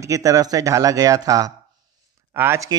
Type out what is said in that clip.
की तरफ से ढाला गया था। आज की।